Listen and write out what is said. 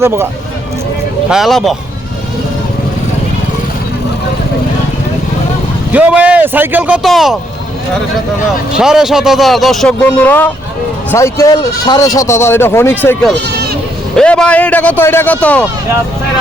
হ্যাঁ লাভ। কেউ ভাই, সাইকেল কত? 7,500। দর্শক বন্ধুরা, সাইকেল 7,500। এটা হনিক সাইকেল। এ ভাই, এটা কত? এটা কত?